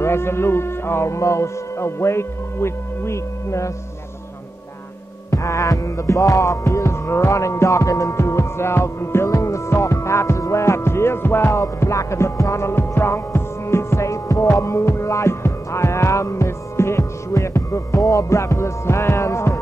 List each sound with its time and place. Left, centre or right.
0.0 s music: left
5.3 s music: left
11.6 s music: left